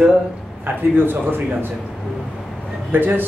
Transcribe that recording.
Attributes of a freelancer, which is